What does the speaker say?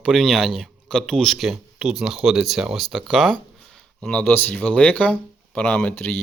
В порівнянні катушки тут знаходиться ось така, вона досить велика, параметри.